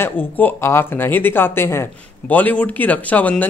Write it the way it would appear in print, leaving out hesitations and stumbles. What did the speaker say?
उनको आंख नहीं दिखाते हैं। बॉलीवुड की रक्षाबंधन।